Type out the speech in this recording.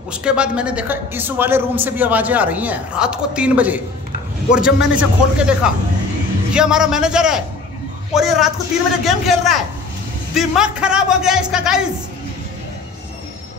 उसके बाद मैंने देखा इस वाले रूम से भी आवाजें आ रही हैं रात को 3 बजे। और जब मैंने इसे खोल के देखा, ये हमारा मैनेजर है और ये रात को 3 बजे गेम खेल रहा है। दिमाग खराब हो गया इसका गाइस।